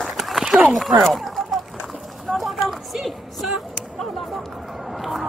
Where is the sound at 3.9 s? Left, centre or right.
Centre.